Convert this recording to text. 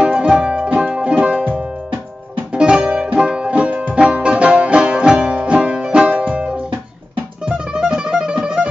(no speech)